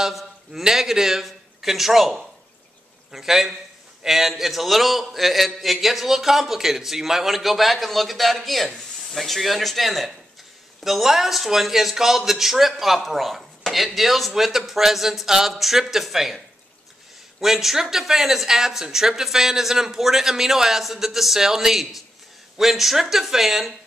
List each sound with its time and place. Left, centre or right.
0.0 s a man's voice: centre
17.4 s a man's voice: centre